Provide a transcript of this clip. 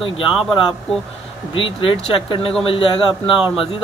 हूँ। यहाँ पर आपको breath rate check करने को मिल जाएगा अपना, और मज़ीद।